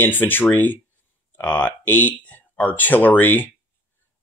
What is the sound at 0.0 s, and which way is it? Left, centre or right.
Speech, left.